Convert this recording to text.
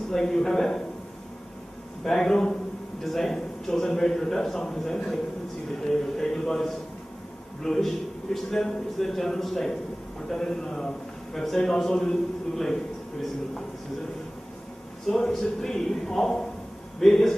Like you have a background design chosen by Twitter, some design, like you see the title bar is bluish. It's their general style. Twitter in website also will look like very similar to this, isn't it? So it's a tree of various